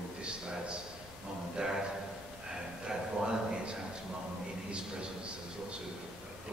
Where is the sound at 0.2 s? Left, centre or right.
Centre.